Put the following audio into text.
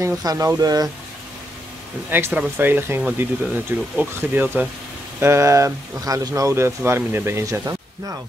We gaan nou een extra beveiliging, want die doet het natuurlijk ook gedeelte. We gaan dus nou de verwarming erbij inzetten. Nou,